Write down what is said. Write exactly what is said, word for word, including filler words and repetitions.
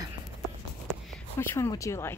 Which one would you like?